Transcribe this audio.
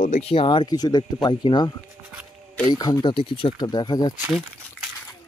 দেখি আর কিছু দেখতে পাই কিনা। এইখানটাতে কিছু একটা দেখা যাচ্ছে।